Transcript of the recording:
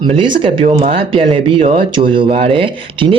မလေးစကားပြောမှာပြန်လည်ပြီးတော့ကြိုဆိုပါရစေ။ဒီနေ့။